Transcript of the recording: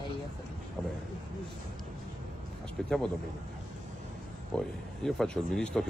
Va bene. Aspettiamo domenica. Poi io faccio il ministro che